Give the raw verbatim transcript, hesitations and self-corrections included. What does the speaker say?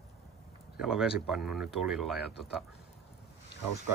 Siellä on vesipannu nyt tulilla ja tota, hauska.